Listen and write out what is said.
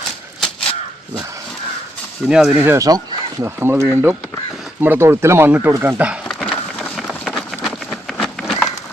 ഇനി അതിന് ശേഷം നമ്മൾ വീണ്ടും നമ്മുടെ തൊഴുത്തിലെ മണ്ണിട്ട് കൊടുക്കാം കേട്ടോ.